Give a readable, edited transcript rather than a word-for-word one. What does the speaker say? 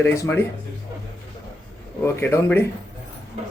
Rice ಮಾಡಿ. Okay, down ಬಿಡಿ.